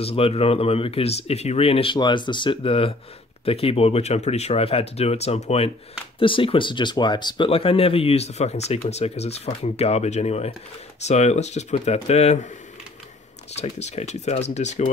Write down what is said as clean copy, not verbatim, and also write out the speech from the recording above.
Loaded on at the moment, because if you reinitialize the keyboard, which I'm pretty sure I've had to do at some point, the sequencer just wipes. But like, I never use the fucking sequencer because it's fucking garbage anyway. So let's just put that there. Let's take this K2000 disc away.